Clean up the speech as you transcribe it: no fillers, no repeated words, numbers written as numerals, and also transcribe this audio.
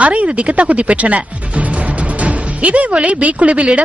அரையிறுதிக்கு தகுதி பெற்றன. இதேவேளை பி குழுவில் இடம்